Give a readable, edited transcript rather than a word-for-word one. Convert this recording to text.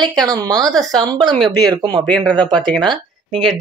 வேலைக்கான மாத சம்பளம் எப்படி இருக்கும் அப்படின்றத பார்த்தீங்கன்னா, நீங்கள்